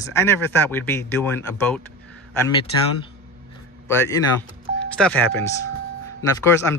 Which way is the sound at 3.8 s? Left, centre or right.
Centre.